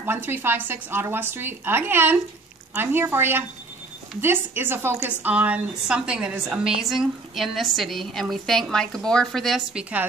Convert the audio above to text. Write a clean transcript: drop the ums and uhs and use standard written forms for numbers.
1356 Ottawa Street. Again, I'm here for you. This is a focus on something that is amazing in this city, and we thank Mike Gabor for this because